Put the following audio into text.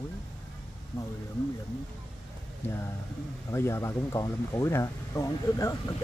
Ngồi lụm lụm. Dạ. Bây giờ bà cũng còn lụm củi nè. Còn chứ đó.